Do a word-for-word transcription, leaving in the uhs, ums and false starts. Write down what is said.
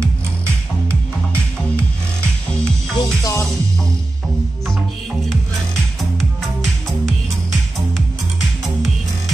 Rung ton.